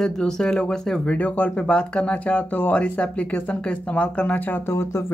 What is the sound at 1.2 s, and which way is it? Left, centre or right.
Speech, left.